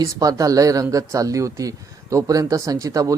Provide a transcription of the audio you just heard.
ही स्पर्धा लय रंगत चालली होती. तोपर्यंत संचिता बोलली.